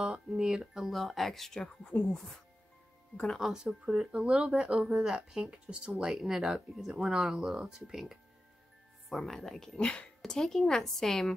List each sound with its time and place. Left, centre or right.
0.0 s speech: centre
1.9 s speech: left
3.3 s speech: centre
9.8 s speech: centre